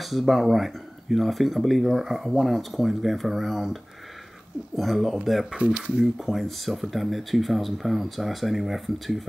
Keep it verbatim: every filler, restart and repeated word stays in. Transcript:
Is about right. You know, I think, I believe a, a one ounce coin is going for around, on a lot of their proof new coins sell for damn near two thousand pounds. So that's anywhere from two